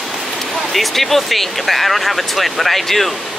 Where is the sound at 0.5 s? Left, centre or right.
Centre.